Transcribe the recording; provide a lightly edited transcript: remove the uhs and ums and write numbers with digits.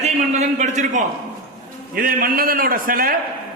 மன்மதன் படிச்சிருப்போம். இது மன்மதனோட சிலை.